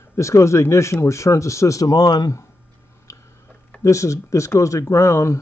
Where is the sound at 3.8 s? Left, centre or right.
Left.